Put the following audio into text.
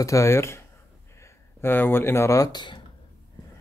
الستاير والإنارات.